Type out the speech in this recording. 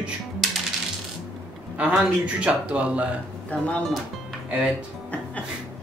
3. Aha 3-3 attı vallahi. Tamam mı? Evet.